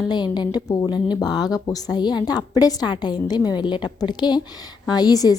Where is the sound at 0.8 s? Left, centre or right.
Left.